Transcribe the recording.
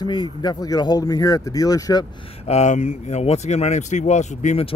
Me, you can definitely get a hold of me here at the dealership. You know, once again, my name's Steve Welsh with Beaman.